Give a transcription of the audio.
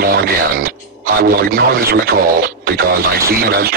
Again. I will ignore this recall, because I see it as